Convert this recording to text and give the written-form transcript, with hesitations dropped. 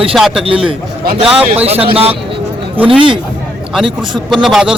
पैसे अटकलेले, त्या पैशांना कोणीही आणि कृषी उत्पन्न बाजार.